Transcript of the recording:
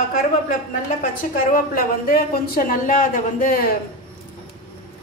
கருவேப்பிலை, நல்லா பச்சை கருவேப்பிலை வந்து கொஞ்சம் நல்லா அதை வந்து.